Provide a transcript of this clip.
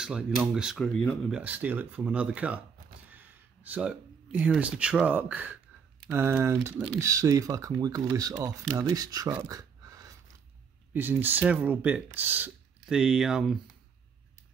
Slightly longer screw, you're not going to be able to steal it from another car. So here is the truck, and let me see if I can wiggle this off. Now this truck is in several bits. The